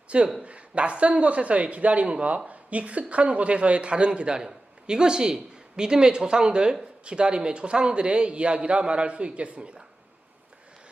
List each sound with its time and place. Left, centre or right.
0.1 s a man's voice: right